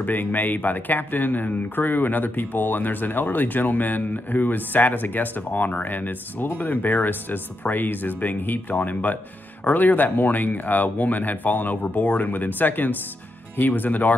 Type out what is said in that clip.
Being made by the captain and crew and other people, and there's an elderly gentleman who is sat as a guest of honor and is a little bit embarrassed as the praise is being heaped on him. But earlier that morning, a woman had fallen overboard, and within seconds, he was in the dark.